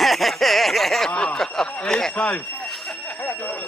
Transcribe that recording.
8-5.